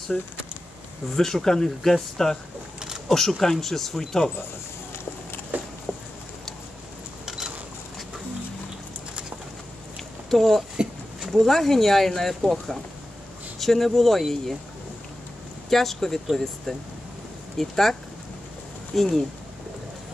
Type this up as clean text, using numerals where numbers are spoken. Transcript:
W wyszukanych gestach oszukańczy swój towar. То була геніальна епоха, чи не було її? Тяжко відповісти. І так, і ні.